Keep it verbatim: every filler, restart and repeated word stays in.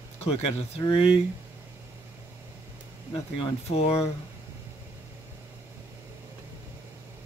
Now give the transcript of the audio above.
Click out of three. Nothing on four.